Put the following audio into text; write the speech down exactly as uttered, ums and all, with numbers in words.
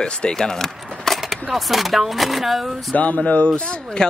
A steak, I don't know. Got some Domino's. Domino's.